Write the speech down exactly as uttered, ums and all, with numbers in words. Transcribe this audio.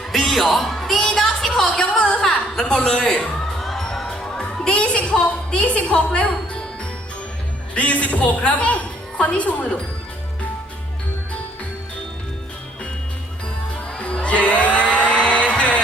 D เหรอ D dog สิบหกยกมือค่ะ นั่นบนเลย D สิบหก D สิบหกเร็ว D สิบหกครับ เฮ้คนที่ชูมือลูก เย้